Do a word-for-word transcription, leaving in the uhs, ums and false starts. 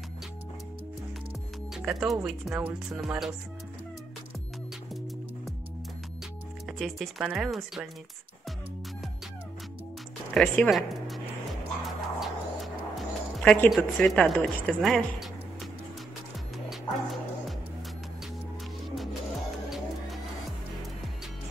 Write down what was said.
Ты готова выйти на улицу на мороз? А тебе здесь понравилась больница? Красивая? Какие тут цвета, дочь, ты знаешь?